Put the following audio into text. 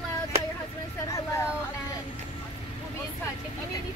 Hello, tell your husband I said hello, and we'll be in touch. If you need